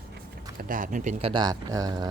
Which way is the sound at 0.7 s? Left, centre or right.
Right.